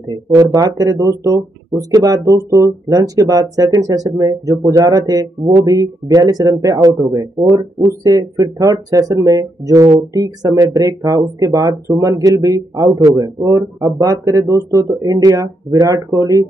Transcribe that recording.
थे। और बात करें दोस्तों उसके बाद दोस्तों लंच के बाद सेकंड सेशन में जो पुजारा थे वो भी 42 रन पे आउट हो गए। और उससे फिर थर्ड सेशन में जो ठीक समय ब्रेक था उसके बाद शुभमन गिल भी आउट हो गए। और अब बात करें दोस्तों तो इंडिया विराट कोहली,